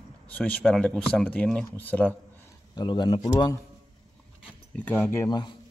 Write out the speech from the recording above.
Switch panel එක උස්සන්න තියෙන්නේ. උස්සලා ගලව ගන්න පුළුවන්. ඒක වගේම.